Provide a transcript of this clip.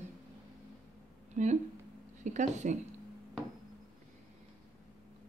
Tá vendo? Fica assim.